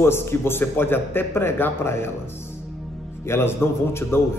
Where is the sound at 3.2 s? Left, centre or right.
Left.